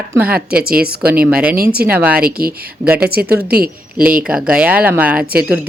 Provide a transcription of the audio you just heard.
ఆత్మహత్య చేసుకొని మరణించిన వారికి ఘట చతుర్థి లేక గయాల చతుర్థి.